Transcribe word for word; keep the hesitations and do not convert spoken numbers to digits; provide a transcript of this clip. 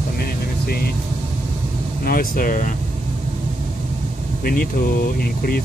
A minute, let me see. Now it's uh, we need to increase.